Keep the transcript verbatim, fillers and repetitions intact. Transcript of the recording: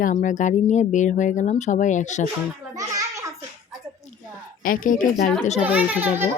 আমরা গাড়ি নিয়ে বের হয়ে গেলাম সবাই একসাথে। একে একে গাড়িতে সবাই উঠে যাব।